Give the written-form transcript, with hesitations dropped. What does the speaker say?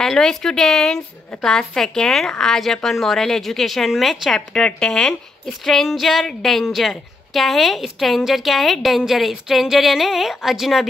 Hello students, class second. आज अपन moral education में chapter 10 stranger danger. क्या है स्ट्रेंजर, क्या है डेंजर है। स्ट्रेंजर यानी अजनबी।